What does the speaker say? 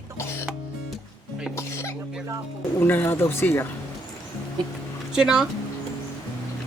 Una na daw siya. Sino?